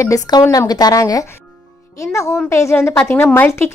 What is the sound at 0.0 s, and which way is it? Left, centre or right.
Speech, left.